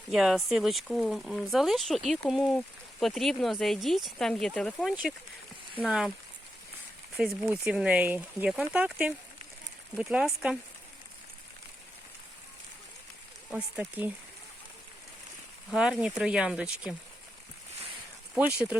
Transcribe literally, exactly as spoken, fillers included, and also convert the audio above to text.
Я силочку м, залишу, і кому потрібно, зайдіть, там є телефончик на Фейсбуці, в неї є контакти. Будь ласка, ось такі гарні трояндочки. В Польщі.